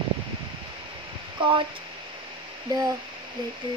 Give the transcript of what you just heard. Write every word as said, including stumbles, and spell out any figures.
Caught the little.